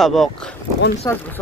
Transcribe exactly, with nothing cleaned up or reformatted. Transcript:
ভাবক, পঞ্চাছ বছৰ।